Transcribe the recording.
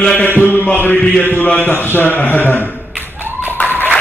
المملكة المغربية لا تخشى أحدا.